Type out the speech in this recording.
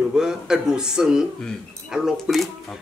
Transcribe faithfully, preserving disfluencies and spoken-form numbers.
Be eɖo senu alɔkpli.